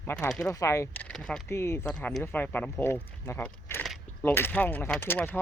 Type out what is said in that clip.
มาถ่ายคลิปรถไฟนะครับ ที่สถานีรถไฟปากน้ำโพนะครับ ลงอีกช่องนะครับ ชื่อว่าช่อง